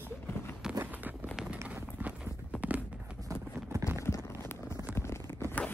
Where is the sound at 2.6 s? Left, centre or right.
Right.